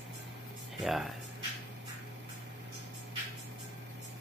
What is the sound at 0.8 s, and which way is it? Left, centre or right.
Speech, centre.